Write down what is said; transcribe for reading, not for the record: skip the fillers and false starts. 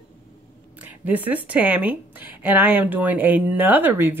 This is Tammy, and I am doing another review.